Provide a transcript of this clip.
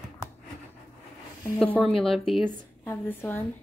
The formula of these. I have this one.